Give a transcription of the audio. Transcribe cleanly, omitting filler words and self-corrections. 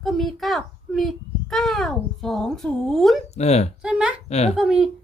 ก็มี 9 มี 920 เออ ใช่ไหม เออ แล้วก็มี